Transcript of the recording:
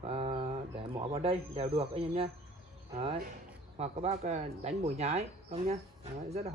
Để mỏ vào đây đều được anh em nhé. Đấy. Hoặc các bác đánh mồi nhái không nhé. Đấy, rất là.